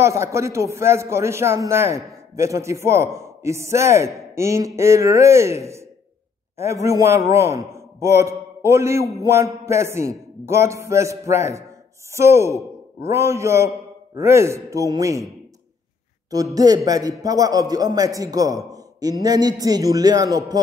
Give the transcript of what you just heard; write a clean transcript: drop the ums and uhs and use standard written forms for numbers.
According to 1 Corinthians 9 verse 24, it said, in a race, everyone run, but only one person got first prize. So run your race to win. Today, by the power of the Almighty God, in anything you lay hand upon,